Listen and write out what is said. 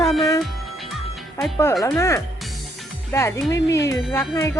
มา ไปเปิดแล้วนะ แดดยิ่งไม่มีซักให้ก็